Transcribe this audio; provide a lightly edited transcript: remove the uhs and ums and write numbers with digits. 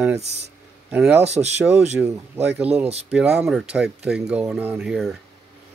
And it also shows you like a little speedometer type thing going on here.